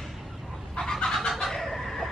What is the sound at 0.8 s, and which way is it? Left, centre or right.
Chicken, left.